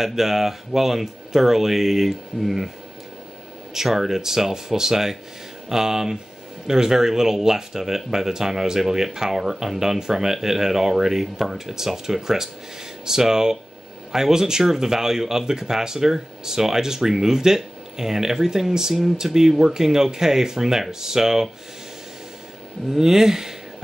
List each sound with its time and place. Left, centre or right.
0.0 s speech: centre
3.7 s speech: centre
22.8 s speech: centre